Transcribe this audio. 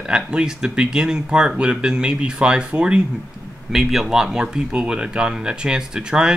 At least the beginning part would have been maybe 540. Maybe a lot more people would have gotten a chance to try